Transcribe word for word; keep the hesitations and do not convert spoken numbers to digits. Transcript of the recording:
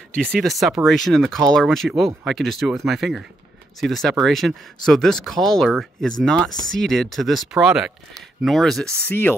Do you see the separation in the collar? Once you, whoa, I can just do it with my finger. See the separation? So this collar is not seated to this product, nor is it sealed.